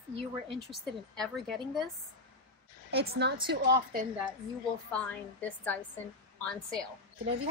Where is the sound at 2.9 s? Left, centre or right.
Right.